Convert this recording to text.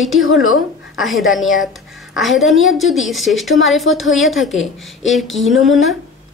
এটি হলো আহেদানিয়াত। আহেদানিয়াত যদি শ্রেষ্ঠ মারেফত হইয়া থাকে, এর কি নমুনা?